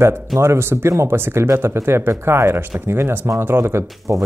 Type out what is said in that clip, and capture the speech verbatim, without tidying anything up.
Bet noriu visų pirma pasikalbėti apie tai, apie ką yra šita knyga, nes man atrodo, kad